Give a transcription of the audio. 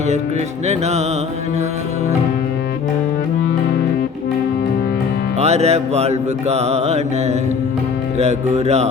கிருஷ்ணனானாய். அறவாழ்வு காண ரகுரா.